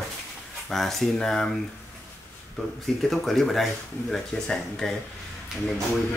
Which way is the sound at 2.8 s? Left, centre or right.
Centre.